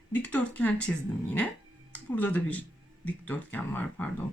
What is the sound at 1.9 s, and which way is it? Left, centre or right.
Speech, centre.